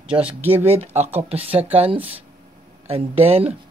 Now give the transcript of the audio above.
Just give it a couple seconds and then